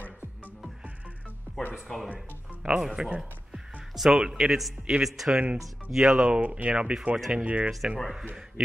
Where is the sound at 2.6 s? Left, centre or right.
Centre.